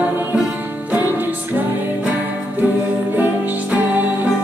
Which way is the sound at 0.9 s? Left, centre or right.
Right.